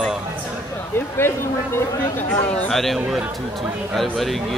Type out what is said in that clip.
Especially with that sticker on. I didn't wear the tutu. I didn't get.